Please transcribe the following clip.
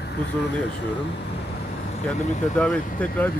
Huzurunu yaşıyorum. Kendimi tedavi edip tekrar.